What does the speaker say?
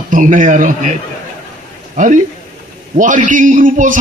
Tongnai aro. Ari working group o.